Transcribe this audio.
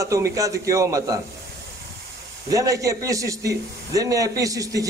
Ατομικά δικαιώματα. Δεν είναι επίσης.